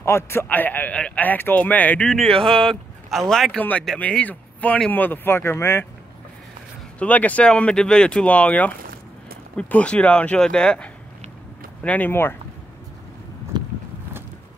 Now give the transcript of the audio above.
I asked the old man, do you need a hug? I like him like that, man. He's a funny motherfucker, man. So like I said, I'm gonna make the video too long, you know. We pussy it out and shit like that. But not anymore.